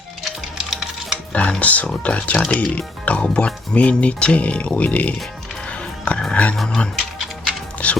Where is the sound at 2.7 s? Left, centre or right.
Left.